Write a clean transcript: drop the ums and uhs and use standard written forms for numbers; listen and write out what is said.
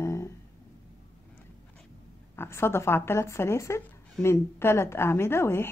صدفة على الثلاث سلاسل من 3 أعمدة، 1.